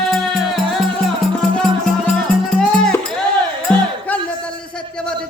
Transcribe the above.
కన్న తల్లి సత్యవతి.